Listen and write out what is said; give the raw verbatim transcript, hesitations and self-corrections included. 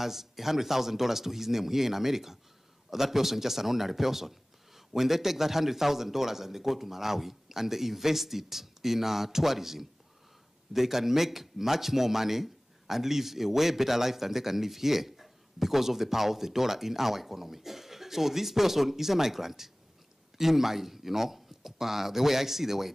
Has one hundred thousand dollars to his name here in America. That person just an ordinary person. When they take that hundred thousand dollars and they go to Malawi and they invest it in uh, tourism, they can make much more money and live a way better life than they can live here because of the power of the dollar in our economy. So this person is a migrant in my, you know, uh, the way I see the world.